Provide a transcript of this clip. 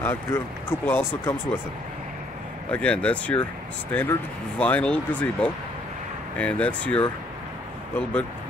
Cupola also comes with it. Again, that's your standard vinyl gazebo, and that's your little bit.